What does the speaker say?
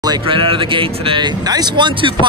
Blake right out of the gate today. Nice 1-2 punch.